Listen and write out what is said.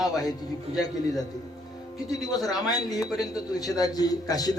नाव आहे, तिची पूजा केली जाते. किती दिवस रामायण लिहीपर्यंत तुलसीदासजी काशीत.